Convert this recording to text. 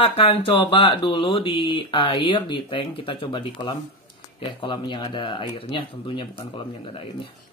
Akan coba dulu di air, di tank, kita coba di kolam. Ya, kolam yang ada airnya, tentunya bukan kolam yang nggak ada airnya.